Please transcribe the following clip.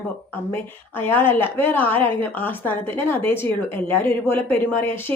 അമ്മേ, അയാളല്ല വേറെ ആരാണെങ്കിലും ആ സ്ഥാനത്ത് ഞാൻ അതേ ചെയ്യുള്ളൂ. എല്ലാവരും ഒരുപോലെ പെരുമാറിയ.